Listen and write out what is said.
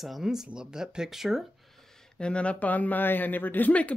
Sons, love that picture. And then up on my, I never did make a